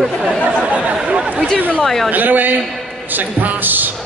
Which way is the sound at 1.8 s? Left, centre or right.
Centre.